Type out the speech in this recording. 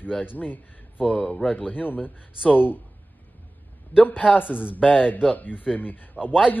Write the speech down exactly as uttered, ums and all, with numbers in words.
You ask me, for a regular human. So them pastors is bagged up, you feel me? Why you